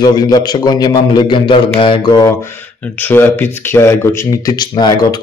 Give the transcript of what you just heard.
Dlaczego nie mam legendarnego, czy epickiego, czy mitycznego?